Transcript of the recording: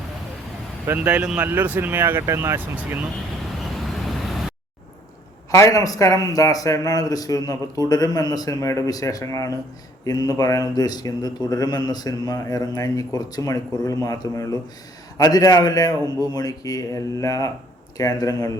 അപ്പോൾ എന്തായാലും നല്ലൊരു സിനിമയാകട്ടെ എന്ന് ആശംസിക്കുന്നു. ഹായ്, നമസ്കാരം. ദാസേട്ടനാണ് തൃശ്ശൂരിൽ നിന്ന്. അപ്പോൾ തുടരും എന്ന സിനിമയുടെ വിശേഷങ്ങളാണ് ഇന്ന് പറയാൻ ഉദ്ദേശിക്കുന്നത്. തുടരും എന്ന സിനിമ ഇറങ്ങാൻ ഇനി കുറച്ച് മണിക്കൂറുകൾ മാത്രമേ ഉള്ളൂ. അതിരാവിലെ 9 മണിക്ക് എല്ലാ കേന്ദ്രങ്ങളിലും.